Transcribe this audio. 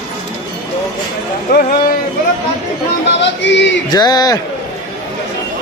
जय।